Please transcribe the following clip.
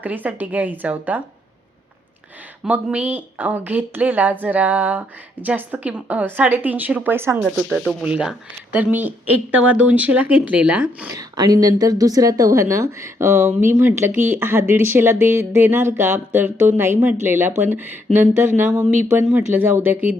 भाकरीसाठी घ्यायचा होता. मग मी घेतलेला जरा जास्त 350 रुपये सांगत होता तो मुलगा. तर मी एक तवा 200ला घेतलेला आणि नंतर दुसरा तवा ना मी म्हटलं की हा 150ला देणार का, तर तो नाही म्हटलेला. पण नंतर ना मग मी पण म्हटलं जाऊ द्या की.